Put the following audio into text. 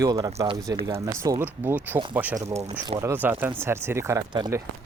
Olarak daha güzeli gelmesi olur. Bu çok başarılı olmuş bu arada. Zaten serseri karakterli.